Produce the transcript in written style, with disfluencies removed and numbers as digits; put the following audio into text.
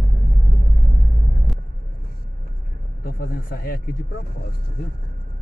Tô fazendo essa ré aqui de propósito, viu?